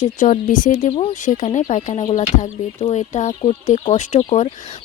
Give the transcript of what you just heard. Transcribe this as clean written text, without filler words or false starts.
চট বিছিয়ে দেব, সেখানে পায়খানাগুলো থাকবে। তো এটা করতে কষ্টকর।